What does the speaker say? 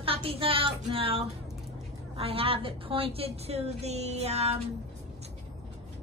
Puppies out now. I have it pointed to the